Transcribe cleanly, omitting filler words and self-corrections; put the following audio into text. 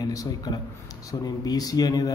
So ఇక్కడ so నేను BC అనే.